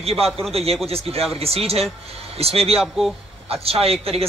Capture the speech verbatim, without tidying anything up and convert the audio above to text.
की बात करूं तो ये कुछ इसकी ड्राइवर की सीट है। इसमें भी आपको अच्छा एक तरीके।